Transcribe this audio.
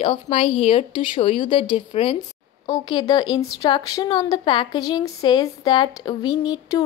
Of my hair to show you the difference. Okay, the instruction on the packaging says that we need to